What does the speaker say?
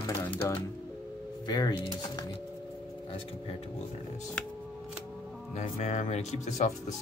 And undone very easily as compared to Wilderness. Nightmare, I'm going to keep this off to the